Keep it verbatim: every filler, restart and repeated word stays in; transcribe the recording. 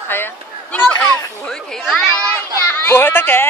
係啊，應該誒扶佢企都。扶佢得嘅。